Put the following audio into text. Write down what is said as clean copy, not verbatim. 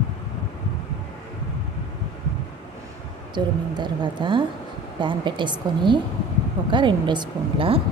తురిమిన తర్వాత ప్యాన్ పెట్టేసుకొని ఒక 2 స్పూన్ల.